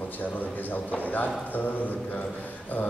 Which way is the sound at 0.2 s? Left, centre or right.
Left.